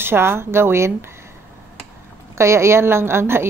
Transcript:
Siya gawin. Kaya yan lang ang.